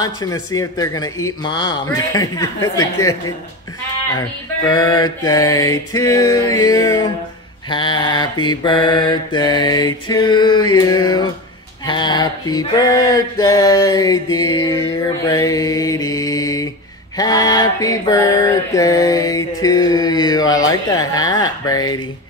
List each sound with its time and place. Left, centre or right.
0.0 s a man's voice: centre
4.6 s a man's voice: centre
10.5 s mantra: left
11.8 s a sound: centre
17.2 s mantra: centre